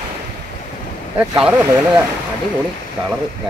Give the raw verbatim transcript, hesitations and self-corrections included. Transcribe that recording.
Colour കണ്ടോ, നല്ല അടിപൊളി കളറ്.